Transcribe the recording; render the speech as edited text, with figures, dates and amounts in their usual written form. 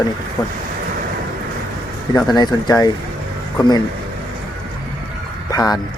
นี้ทุกคน พี่น้องท่านใดสนใจ คอมเมนต์ ผ่าน